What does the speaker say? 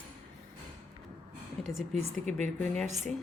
এটা যে ফ্রিজ থেকে বের করে নিয়ে আসছি।